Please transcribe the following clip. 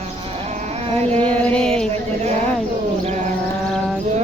હાલ્યો રે.